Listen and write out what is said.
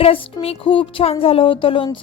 Trust me, खूप छान झालं होतं लोणचं.